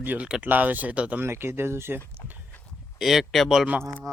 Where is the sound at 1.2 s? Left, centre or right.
Right.